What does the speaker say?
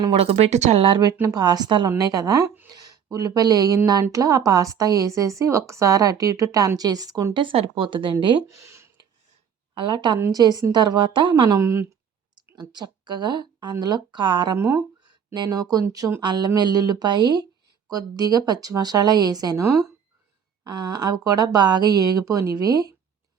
ఉడకబెట్టి చల్లారబెట్టిన పాస్తాలు ఉన్నాయి కదా, ఉల్లిపాయలు వేగిన దాంట్లో ఆ పాస్తా వేసేసి ఒకసారి అటు ఇటు టర్న్ చేసుకుంటే సరిపోతుందండి. అలా టర్న్ చేసిన తర్వాత మనం చక్కగా అందులో కారము, నేను కొంచెం అల్లం వెల్లుల్లిపాయి, కొద్దిగా పచ్చి మసాలా వేసాను. అవి కూడా బాగా ఏగిపోనివి.